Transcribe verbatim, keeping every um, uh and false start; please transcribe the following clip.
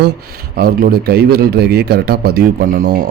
அவர்களுடைய கைவிரல் ரேகையை கரெக்டாக பதிவு பண்ணணும்.